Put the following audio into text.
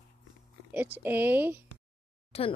It's a tunnel.